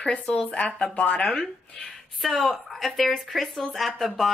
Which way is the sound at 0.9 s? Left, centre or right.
Left.